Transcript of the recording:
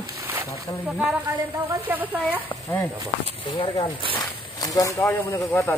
Sekarang kalian tahu kan siapa saya? Siapa? Dengarkan. Bukan kau yang punya kekuatan.